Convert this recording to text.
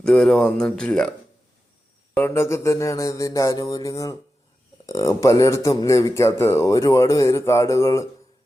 ഇതുവരെ വന്നിട്ടില്ല. അതുകൊണ്ടൊക്കെ തന്നെയാണ് ഇതിന്റെ ആനുകൂല്യങ്ങൾ പലയിടത്തും ലഭിക്കാത്തത്. ഒരുപാട് പേര് കാർഡുകൾ.